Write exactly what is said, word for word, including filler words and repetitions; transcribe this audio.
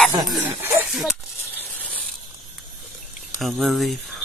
I believe.